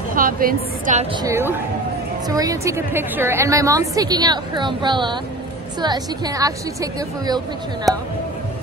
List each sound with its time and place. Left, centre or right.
0.1 s a woman's voice: right
1.2 s a woman's voice: centre
7.9 s speech: centre